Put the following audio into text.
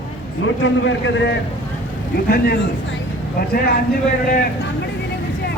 101 പേർക്കെതിരെ യുദ്ധം ചെയ്തത്. പക്ഷേ 5 പേരുടെ.